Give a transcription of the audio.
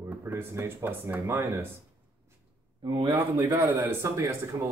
We produce an H plus and A minus. And what we often leave out of that is something has to come